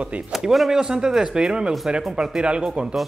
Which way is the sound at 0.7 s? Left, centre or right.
Centre.